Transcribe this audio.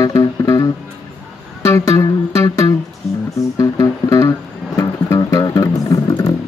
(no speech)